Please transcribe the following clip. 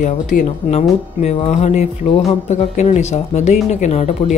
තියෙනවා. නමුත් මේ වාහනේ ෆ්ලෝ හම්ප් එකක් එන නිසා මැද ඉන්න කෙනාට පොඩි.